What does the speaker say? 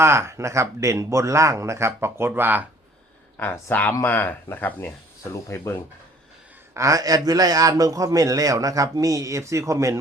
นะครับเด่นบนล่างนะครับ ปรากฏว่า3มานะครับเนี่ยสรุปให้เบิ่ง แอดวิไลอ่านเบิ่งคอมเมนต์แล้วนะครับ มี FC คอมเมนต์